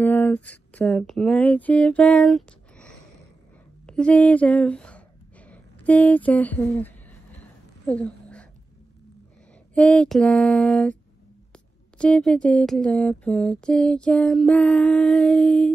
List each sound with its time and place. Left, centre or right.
0.0 s speech: centre
7.8 s a sound: centre
9.8 s speech: centre